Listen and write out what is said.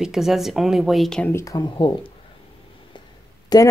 Because that's the only way you can become whole. Then